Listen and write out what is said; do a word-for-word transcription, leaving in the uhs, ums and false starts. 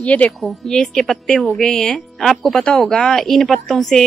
ये देखो, ये इसके पत्ते हो गए हैं। आपको पता होगा इन पत्तों से।